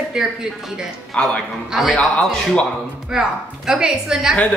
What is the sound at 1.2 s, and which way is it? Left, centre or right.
Speech, centre.